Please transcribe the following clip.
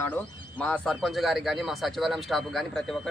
మా సర్పంచ్ గారికి కానీ మా సచివాలయం స్టాఫ్ కానీ ప్రతి ఒక్కరు.